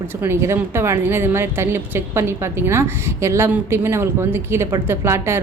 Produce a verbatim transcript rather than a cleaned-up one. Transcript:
பிடிச்சிருக்கும்னு நினைக்கிறேன். முட்டை வாங்கினீங்கன்னா இது மாதிரி தண்ணியில் செக் பண்ணி பார்த்தீங்கன்னா எல்லா முட்டையுமே நம்மளுக்கு வந்து கீழே படுத்து ஃப்ளாட்டாக.